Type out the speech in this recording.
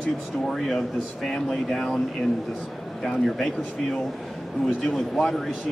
YouTube story of this family down near Bakersfield who was dealing with water issues.